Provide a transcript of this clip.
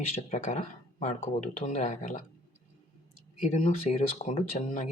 ಇಷ್ಟದ ಪ್ರಕಾರ ಮಾಡ್ಕೋಬೋದು, ತೊಂದರೆ ಆಗಲ್ಲ. ಇದನ್ನು ಸೇರಿಸ್ಕೊಂಡು ಚೆನ್ನಾಗಿ.